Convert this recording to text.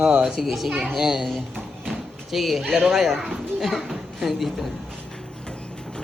Oo, sige, sige. Yan, yan. Sige, laro kayo. Dito.